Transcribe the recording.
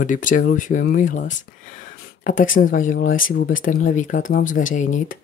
Vody přehlušuje můj hlas. A tak jsem zvažovala, jestli vůbec tenhle výklad mám zveřejnit.